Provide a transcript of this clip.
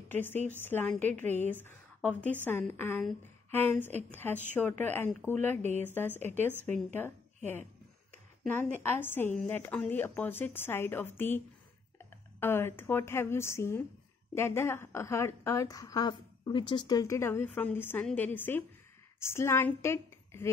It receives slanted rays of the sun and hence it has shorter and cooler days, thus it is winter here. Now they are saying that on the opposite side of the earth, what have you seen? That the earth half which is tilted away from the sun, they receive slanted